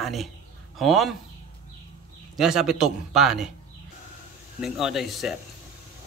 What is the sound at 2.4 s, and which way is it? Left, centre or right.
A man's voice, centre.